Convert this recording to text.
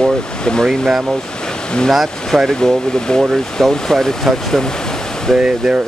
The marine mammals, not to try to go over the borders. Don't try to touch them. They're